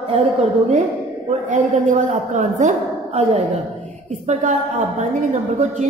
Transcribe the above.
Add कर दोगे और ऐड करने के बाद आपका आंसर आ जाएगा। इस प्रकार आप बाइनरी नंबर को चेंज।